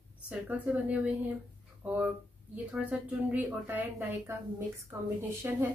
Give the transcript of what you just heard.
Circle से बने हुए हैं और ये थोड़ा सा चुनरी और tie and die का मिक्स कॉम्बिनेशन है।